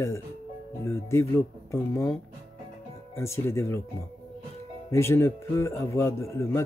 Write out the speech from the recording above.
Le développement. Mais je ne peux avoir le